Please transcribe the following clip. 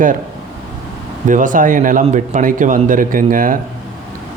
விவசாய நிலம் விற்பனைக்கு வந்திருக்குங்க.